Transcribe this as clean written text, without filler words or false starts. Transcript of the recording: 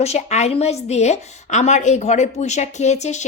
সে আইড় মাছ দিয়ে আমার এই ঘরের পুঁইশাক খেয়েছে। সে।